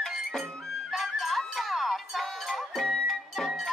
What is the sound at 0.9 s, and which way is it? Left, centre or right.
Music, centre.